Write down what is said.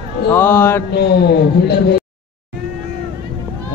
और no fielder.